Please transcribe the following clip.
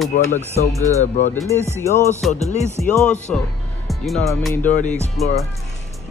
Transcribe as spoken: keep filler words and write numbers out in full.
Bro, it looks so good, bro. Delicioso, delicioso. You know what I mean? Dora the Explorer.